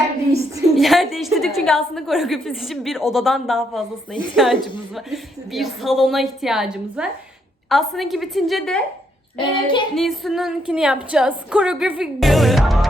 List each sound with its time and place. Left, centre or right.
0.8 s a woman's voice: centre
9.4 s child singing: centre
9.9 s a woman's voice: centre